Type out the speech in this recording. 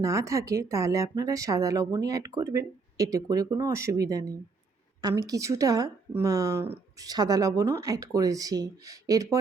না থাকে তাহলে আপনারা সাদা লবণই অ্যাড করবেন, এতে করে কোনো অসুবিধা নেই। আমি কিছুটা সাদা লবণও অ্যাড করেছি। এরপর।